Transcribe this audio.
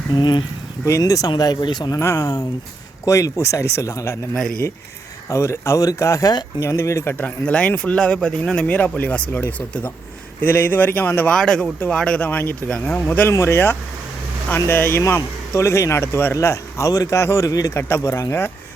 இப்போ இந்து சமுதாயப்படி சொன்னோன்னா கோயில் பூசாரி சொல்லுவாங்களே, அந்த மாதிரி அவருக்காக இங்கே வந்து வீடு கட்டுறாங்க. இந்த லைன் ஃபுல்லாகவே பார்த்திங்கன்னா இந்த மீராப்பள்ளி வாசலோடைய சொத்து தான். இதில் இது வரைக்கும் அந்த வாடகை விட்டு வாடகை தான் வாங்கிட்டு இருக்காங்க. முதல் முறையாக அந்த இமாம் தொழுகை நடத்துவார்ல, அவருக்காக ஒரு வீடு கட்ட போகிறாங்க.